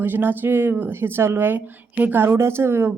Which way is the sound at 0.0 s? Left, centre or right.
Right.